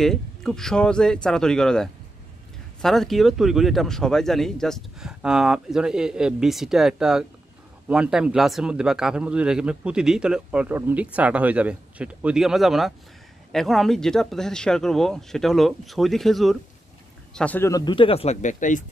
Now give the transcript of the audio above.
খুব সহজে চারা তৈরি করা যায়। চারা কীভাবে তৈরি করি এটা আমরা সবাই জানি। জাস্ট এই ধরনের বিসিটা একটা ওয়ান টাইম গ্লাসের মধ্যে বা কাপের মধ্যে রেখে আমরা পুঁতে দিই, তাহলে অটোমেটিক চারাটা হয়ে যাবে। সেটা ওইদিকে আমরা যাবো না। এখন আমি যেটা আপনাদের সাথে শেয়ার করব সেটা হলো সৌদি খেজুর চাষের জন্য দুইটা গাছ লাগবে, একটা।